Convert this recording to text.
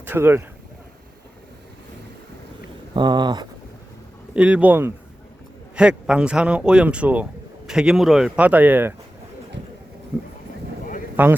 턱을 일본 핵 방사능 오염수 폐기물을 바다에.